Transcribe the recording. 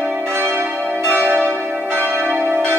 (no speech)